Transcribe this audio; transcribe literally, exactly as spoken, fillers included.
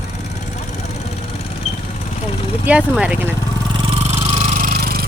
வித்தியாசமாக இருக்குண்ணே.